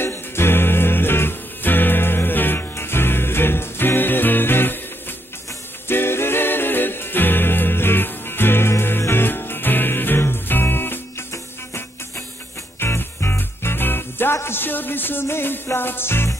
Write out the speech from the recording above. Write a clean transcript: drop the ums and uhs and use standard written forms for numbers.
The doctor showed me some ink blots.